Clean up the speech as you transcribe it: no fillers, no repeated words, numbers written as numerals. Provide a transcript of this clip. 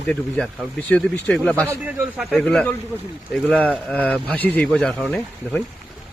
ডুবি যার, কারণ বেশি যদি বৃষ্টি এগুলা ভাসি যাইব, যার কারণে দেখুন।